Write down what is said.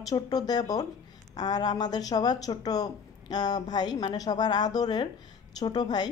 ছোট্ট দেবর আর আমাদের সবার ছোট ভাই, মানে সবার আদরের ছোট ভাই।